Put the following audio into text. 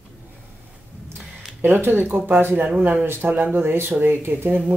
El 8 de copas y la luna nos está hablando de eso, de que tienes